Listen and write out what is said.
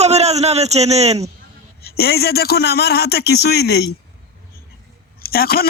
কবিরাজ নামে চেনেন। এই যে দেখুন, আমার হাতে কিছুই নেই। এখন।